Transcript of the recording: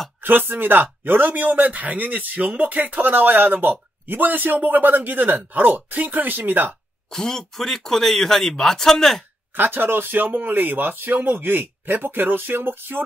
그렇습니다. 여름이 오면 당연히 수영복 캐릭터가 나와야 하는 법. 이번에 수영복을 받은 길드는 바로 트윙클위시입니다. 구 프리콘의 유산이 마참내! 가차로 수영복 레이와 수영복 유이, 베포케로 수영복 히오리.